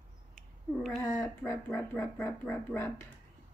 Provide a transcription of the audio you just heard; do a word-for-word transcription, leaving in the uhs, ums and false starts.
Wrap, wrap, wrap, wrap, wrap, wrap, wrap.